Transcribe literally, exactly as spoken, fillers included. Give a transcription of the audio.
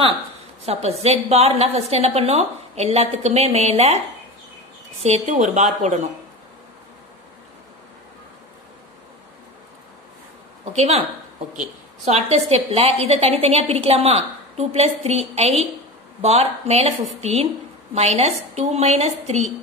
So அப்போ jet பார்னா first என்ன பண்ணும்? எல்லாத்துக்குமே மேல சேர்த்து ஒரு பார் போடணும். ஓகேவா? ஓகே. ஸோ அடுத்த ஸ்டெப்ல இதை தனித்தனியா பிரிக்கலாமா? Two plus three i bar மேல fifteen minus two minus three.